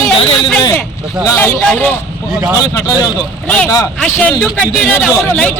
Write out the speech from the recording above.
ಜಾಗ ಎಲ್ಲಿದೆ? ಇಲ್ಲ, ಅವರು ಪೊಲೀಸ್ ನಟರಾಜ್ ಅವ್ರದ್ದು. ಆಯ್ತಾ? ಆ ಶೆಡ್ಡು ಕಟ್ಟಿರೋದು ಅವರು ಲೈಟ್.